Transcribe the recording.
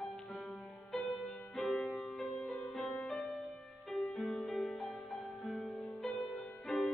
(no speech)